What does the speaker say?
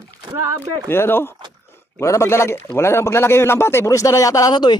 Grabe. Yan oh. Wala na paglalagay yung lambat eh. Puro isda na yata nasa to eh.